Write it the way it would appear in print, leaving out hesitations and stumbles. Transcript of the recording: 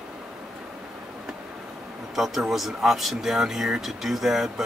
I thought there was an option down here to do that, but